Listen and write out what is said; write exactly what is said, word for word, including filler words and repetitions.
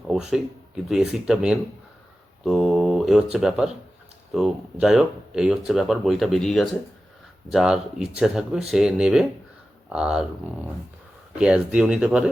অবশ্যই, কিন্তু এসিডটা মেন। তো এ হচ্ছে ব্যাপার। তো যাই হোক, এই হচ্ছে ব্যাপার, বইটা বেরিয়ে গেছে, যার ইচ্ছে থাকবে সে নেবে, আর ক্যাশ দিয়েও নিতে পারে।